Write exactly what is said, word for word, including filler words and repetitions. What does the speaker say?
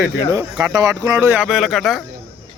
కట్ట పట్టుకున్నాడు, యాభై వేల కట్ట.